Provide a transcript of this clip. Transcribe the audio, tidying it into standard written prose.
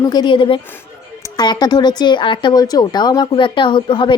দিয়ে দেবে। আর একটা ধরেছে, আর একটা বলছে ওটাও আমার খুব একটা হবে।